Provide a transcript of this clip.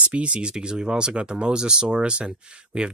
Species, because we've also got the Mosasaurus and we have